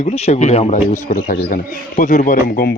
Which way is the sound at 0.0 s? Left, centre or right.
Left.